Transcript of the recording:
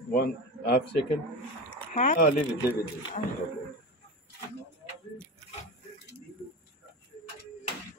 One half second. Ha? Ah, leave it, leave it. Okay.